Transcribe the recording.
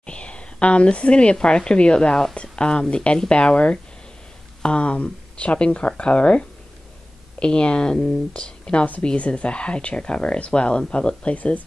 This is going to be a product review about the Eddie Bauer shopping cart cover, and it can also be used as a high chair cover as well in public places.